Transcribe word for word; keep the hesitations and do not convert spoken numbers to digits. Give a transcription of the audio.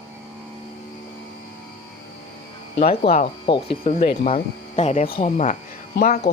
น้อยกว่า หกสิบ frame rate มั้ง แต่ในคอมอะมากกว่า